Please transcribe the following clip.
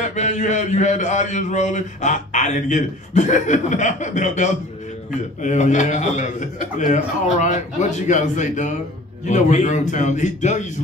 Man, you had the audience rolling. I didn't get it. Yeah. Hell yeah. I love it. Yeah. All right. What you got to say, Doug? You know where Grovetown. Doug used to